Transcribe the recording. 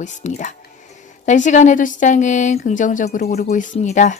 있습니다. 자, 이 시간에도 시장은 긍정적으로 오르고 있습니다.